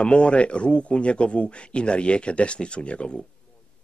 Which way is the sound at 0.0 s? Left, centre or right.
Left.